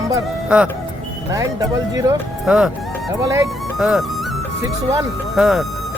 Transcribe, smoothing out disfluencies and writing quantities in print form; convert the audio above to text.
Number 900 88 61।